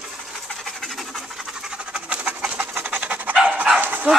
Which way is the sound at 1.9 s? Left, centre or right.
Right.